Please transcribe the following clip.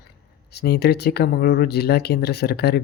ಸ್ನೇಹಿತರೆ, ಚಿಕ್ಕಮಗಳೂರು ಜಿಲ್ಲಾ ಕೇಂದ್ರ ಸರ್ಕಾರಿ.